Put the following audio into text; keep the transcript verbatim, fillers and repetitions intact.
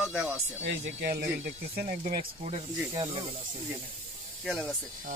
দেওয়া আছে। এই যে কেয়ার লেভেল দেখতেছেন, একদম এক্সপোর্টের কেয়ার লেভেল আছে এখানে। কেয়ার লেভেল আছে।